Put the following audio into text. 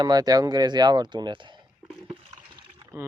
એમાં તે અંગ્રેજી આવડતું નથી.